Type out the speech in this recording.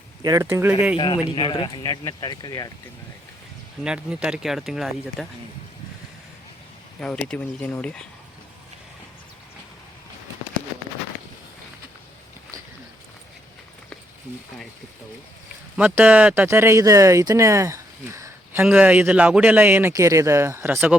2 ತಿಂಗಳಿಗೆ ಹಿಂಗೆ ಬಂದಿದ್ದು ನೋಡ್ರಿ. 12ನೇ ತಾರೀಕಿಗೆ 2 ತಿಂಗಳು ಆಯ್ತು. 12ನೇ ತಾರೀಕು 2 ತಿಂಗಳು ಆದೀತತ. ಯಾವ ರೀತಿ ಬಂದಿದೆ ನೋಡಿ. ಕಾಯಿ. ಮತ್ತು ತತರೆ ಇದು ಇದನ್ನೇ ಹೆಂಗೆ ಇದು ಲಾಗುಡಿ ಎಲ್ಲ ಏನಕ್ಕೆ ರೀ ಇದು ರಸಗೊಬ್ಬರ?